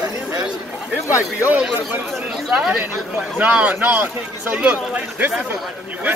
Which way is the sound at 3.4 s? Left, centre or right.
Right.